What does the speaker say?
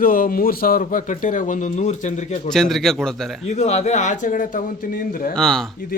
ಇದು 3000 ರೂಪಾಯಿ ಕಟ್ಟಿದ್ರೆ ಒಂದು 100 ಚಂದ್ರಿಕೆ ಕೊಡ್ತಾರೆ. ಚಂದ್ರಿಕೆ ಕೊಡ್ತಾರೆ. ಇದು ಅದೇ ಆಚೆಗಡೆ ತಗೊಂತೀನಿ ಅಂದ್ರೆ ಇದು.